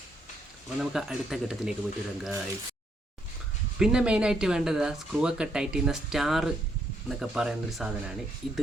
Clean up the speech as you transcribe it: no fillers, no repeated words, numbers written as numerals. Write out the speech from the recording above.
അപ്പോൾ നമുക്ക് അടുത്ത ഘട്ടത്തിലേക്ക് പോയിട്ട് വരാം ഗൈസ്. പിന്നെ മെയിനായിട്ട് വേണ്ടത് സ്ക്രൂ ഒക്കെ ടൈറ്റ് ചെയ്യുന്ന സ്റ്റാർ എന്നൊക്കെ പറയുന്നൊരു സാധനമാണ് ഇത്.